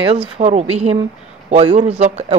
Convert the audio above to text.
يظفر بهم ويرزق.